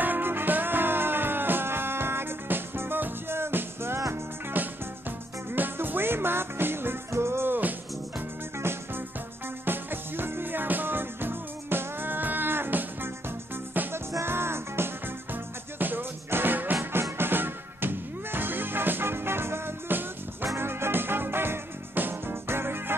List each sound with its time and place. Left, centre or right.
0.0 s music: right
9.7 s music: right
14.2 s music: right